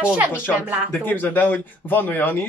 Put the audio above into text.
Semmit nem látunk. De képzeld el, hogy van olyan is,